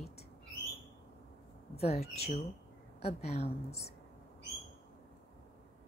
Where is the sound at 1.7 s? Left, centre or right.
Left.